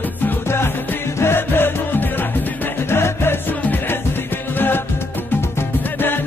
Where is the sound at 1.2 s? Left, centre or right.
Left.